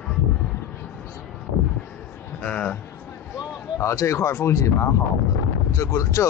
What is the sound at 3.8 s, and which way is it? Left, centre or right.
Speech, left.